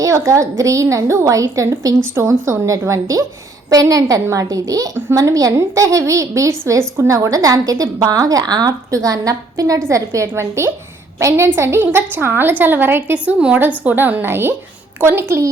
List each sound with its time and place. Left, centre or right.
0.0 s a woman's voice: right
2.1 s a woman's voice: right
13.1 s a woman's voice: centre; by 15.4 s right